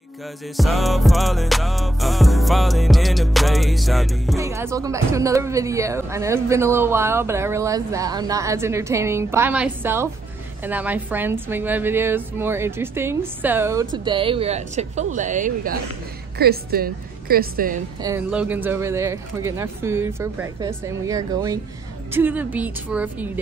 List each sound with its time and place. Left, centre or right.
0.6 s music: centre
13.9 s a woman's voice: centre
18.0 s music: centre
22.1 s a woman's voice: centre